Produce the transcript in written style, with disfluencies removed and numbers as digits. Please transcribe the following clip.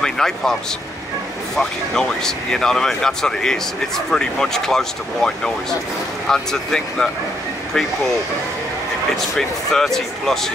I mean, Napalm's fucking noise, you know what I mean? That's what it is. It's pretty much close to white noise. And to think that people, it's been 30 plus